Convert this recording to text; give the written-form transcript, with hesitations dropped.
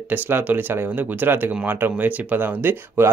Tesla தொழிற்சாலையை வந்து குஜராத்துக்கு மாற்ற முயற்சிப்பதாக வந்து ஒரு.